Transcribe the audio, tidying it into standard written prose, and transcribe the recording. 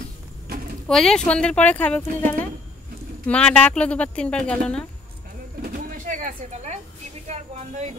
ওই যে সন্ধ্যের পরে খাবে খুনি। তাহলে মা ডাকলো দুবার তিনবার, গেল না। ঘুম এসে গেছে, তাহলে টিভিটা আর বন্ধই।